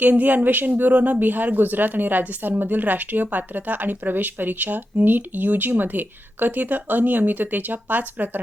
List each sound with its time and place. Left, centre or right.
0.0 s a woman's voice: right